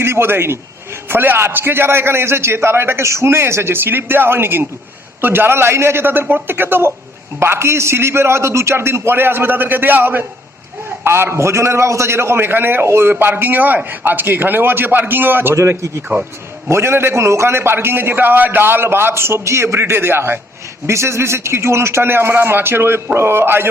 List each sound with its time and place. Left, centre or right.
0.0 s a man's voice: right
20.8 s a man's voice: right